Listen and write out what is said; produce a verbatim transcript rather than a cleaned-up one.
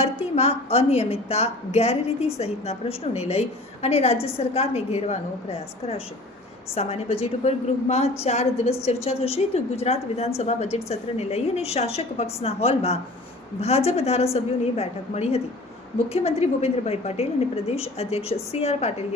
ભરતીમાં અનિયમિતતા, ગેરરીતિ સહિતના પ્રશ્નોને લઈ અને રાજ્ય સરકારને ઘેરવાનો પ્રયાસ કરાશે. સામાન્ય બજેટ ઉપર ગૃહમાં ચાર દિવસ ચર્ચા થશે. તો ગુજરાત વિધાનસભા બજેટ સત્રને લઈ અને શાસક પક્ષના હોલમાં ભાજપ ધારાસભ્યોની બેઠક મળી હતી. મુખ્યમંત્રી ભૂપેન્દ્રભાઈ પટેલ અને પ્રદેશ અધ્યક્ષ સી આર પાટીલની.